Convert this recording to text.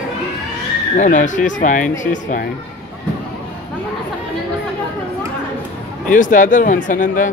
No, no, she's fine. She's fine. Use the other one, Sananda.